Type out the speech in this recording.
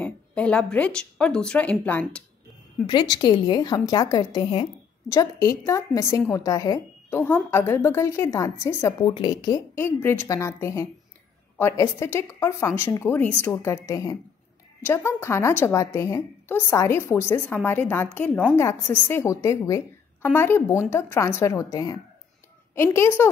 पहला ब्रिज और दूसरा इम्प्लांट। ब्रिज के लिए हम क्या करते हैं, जब एक दांत मिसिंग होता है तो हम अगल बगल के दांत से सपोर्ट लेके एक ब्रिज बनाते हैं और एस्थेटिक और फंक्शन को रिस्टोर करते हैं। जब हम खाना चबाते हैं तो सारे फोर्सेस हमारे दांत के लॉन्ग एक्सिस से होते हुए हमारे बोन तक ट्रांसफ़र होते हैं। In case of